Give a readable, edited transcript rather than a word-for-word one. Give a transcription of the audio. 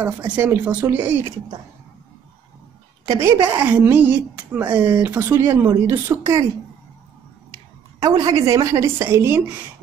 يعرف اسامي الفاصوليا إيه يكتب تحت. طب إيه بقى أهمية الفاصوليا لمريض السكري؟ أول حاجة زي ما إحنا لسه قايلين.